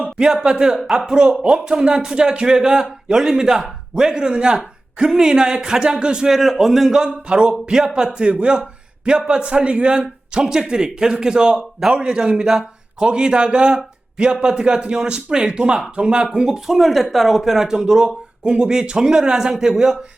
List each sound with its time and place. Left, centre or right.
0.0 s speech: centre
6.3 s a man's voice: centre; by 10.0 s right
10.3 s speech: centre